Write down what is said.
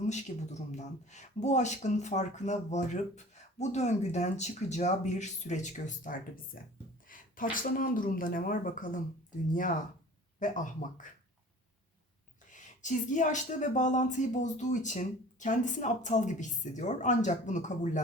Ki bu durumdan, bu aşkın farkına varıp bu döngüden çıkacağı bir süreç gösterdi bize. Taçlanan durumda ne var bakalım? Dünya ve ahmak. Çizgiyi aştığı ve bağlantıyı bozduğu için kendisini aptal gibi hissediyor ancak bunu kabullen.